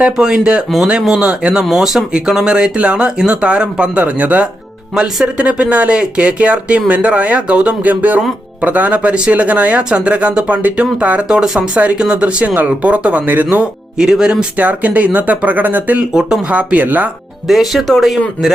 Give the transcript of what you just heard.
8.33 എന്ന മോശം ഇക്കണോമി റേറ്റിലാണ് ഇന്ന് താരം പന്തെറിഞ്ഞത്. മത്സരത്തിന് പിന്നാലെ KKR team മെന്ററായ ഗൗതം ഗംഭീറും പ്രധാന പരിശീലകനായ ചന്ദ്രകാന്ത് പണ്ഡിറ്റും താരത്തോട് സംസാരിക്കുന്ന ദൃശ്യങ്ങൾ പുറത്തു വന്നിരുന്നു. ഇരുവരും സ്റ്റാർക്കിന്റെ ഇന്നത്തെ പ്രകടനത്തിൽ ഒട്ടും ഹാപ്പിയല്ല. ദേഷ്യത്തോടെയും.